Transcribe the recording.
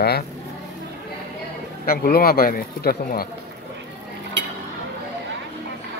Yang belum apa ini? Sudah semua.